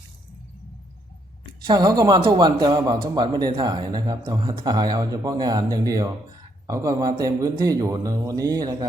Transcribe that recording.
ช่างเขาก็มาทุกวันแต่ว่าบ่าวสมบัติไม่ได้ถ่ายนะครับ แต่ว่าถ่ายเอาเฉพาะงานอย่างเดียว เขาก็มาเต็มพื้นที่อยู่ในวันนี้นะครับ